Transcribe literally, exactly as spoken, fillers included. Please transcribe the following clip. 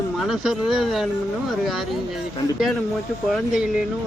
மனசுறதே வேணும்னு ஒரு காரியம் செஞ்சு கல்யாணம் மூச்சு குழந்தை இல்லைன்னு.